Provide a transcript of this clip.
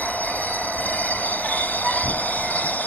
(no speech)